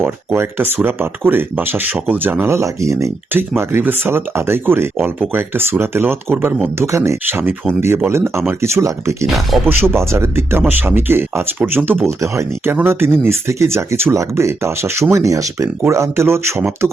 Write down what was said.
পর কয়েকটা সূরা পাঠ করে বাসার সকল জানালা লাগিয়ে নেই। ঠিক মাগরিবের সালাত আদায় করে অল্প কয়েকটা সূরা তেলাওয়াত করবার মধ্যখানে স্বামী ফোন দিয়ে বলেন আমার কিছু লাগবে কিনা। অবশ্য বাজারের দিকটা আমার স্বামীকে আজ পর্যন্ত বলতে হয়নি, কেননা তিনি নিজ থেকে যা কিছু লাগবে তা আসার সময় নিয়ে আসবেন। কোরআন তেলাওয়াত সমাপ্ত।